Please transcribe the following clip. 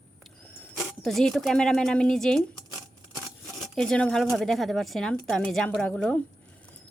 তো যেহেতু ক্যামেরাম্যান আমি নিজেই, এর জন্য ভালোভাবে দেখাতে পারছি না। তো আমি জাম্বুরাগুলো